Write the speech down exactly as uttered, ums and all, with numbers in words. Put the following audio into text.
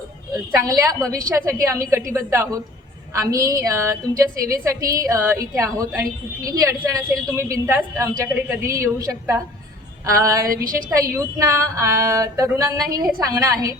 चांगल्या भविष्यासाठी आम्ही कटिबद्ध आहोत. आम्ही अ, तुमच्या सेवेसाठी अ, इथे आहोत आणि कुठलीही अडचण असेल, तुम्ही बिनधास्त आमच्याकडे कधीही येऊ शकता. अ, विशेषतः यूथना, अ, तरुणांनाही हे सांगणं आहे.